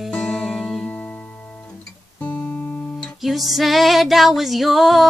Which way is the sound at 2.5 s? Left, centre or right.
Centre.